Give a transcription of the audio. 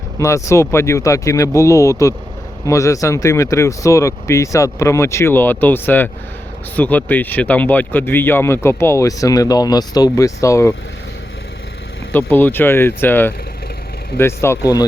У нас опадів так і не було, тут може сантиметрів 40-50 промочило, а то все сухотище. Там батько дві ями копав, ось недавно стовби ставив. То виходить, десь так воно.